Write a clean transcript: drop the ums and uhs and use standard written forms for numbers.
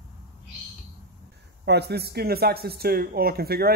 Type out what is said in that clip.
All right, so this is giving us access to all our configurations.